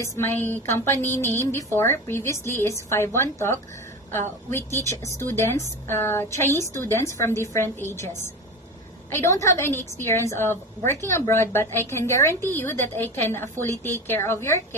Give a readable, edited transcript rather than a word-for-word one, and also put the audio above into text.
My company name before, previously, is 51Talk. We teach students, Chinese students from different ages. I don't have any experience of working abroad, but I can guarantee you that I can fully take care of your